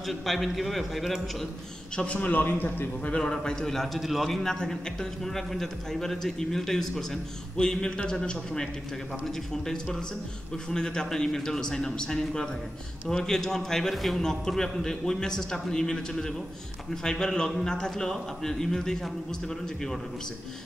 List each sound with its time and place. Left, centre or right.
0.0 s a man's voice: centre
2.0 s a man's voice: left
2.3 s a man's voice: left
3.2 s a man's voice: centre